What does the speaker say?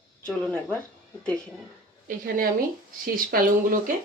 চলুন একবার দেখে নিন। এখানে আমি শীষ পালংগুলোকে